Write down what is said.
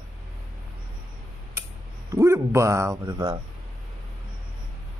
ওরে বাপ রে বাপ।